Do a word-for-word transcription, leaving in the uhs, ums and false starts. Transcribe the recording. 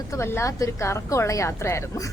വല്ലാത്തൊരു കറക്കമുള്ള യാത്രയായിരുന്നു.